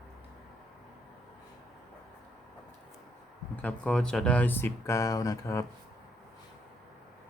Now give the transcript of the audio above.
นะครับก็จะได้ 19 นะครับ